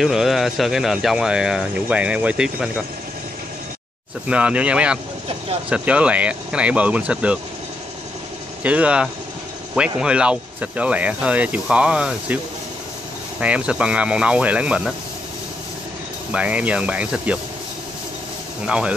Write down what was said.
Xíu nữa sơn cái nền trong rồi nhũ vàng em quay tiếp cho anh coi. Xịt nền vô nha mấy anh, xịt cho lẹ, cái này bự mình xịt được chứ quét cũng hơi lâu, xịt cho lẹ hơi chịu khó một xíu. Này em xịt bằng màu nâu hệ láng mịn á, bạn em nhờ bạn xịt giùm màu nâu hệ.